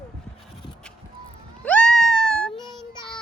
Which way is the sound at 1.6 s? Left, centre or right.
Centre.